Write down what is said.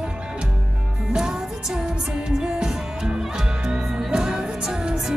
For all the times you were, for all the times.